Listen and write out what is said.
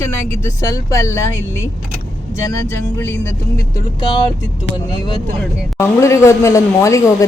ಚೆನ್ನಾಗಿದ್ದು ಸ್ವಲ್ಪ ಅಲ್ಲ, ಇಲ್ಲಿ ಜನ ಜಂಗುಳಿಯಿಂದ ತುಂಬಿ ತುಳುಕಾಡ್ತಿತ್ತು ಮೊನ್ನೆ. ಇವತ್ತು ನೋಡಿ. ಮಂಗಳೂರಿಗೆ ಹೋದ್ಮೇಲೆ ಒಂದು ಮಾಲಿಗೆ ಹೋಗೋದು.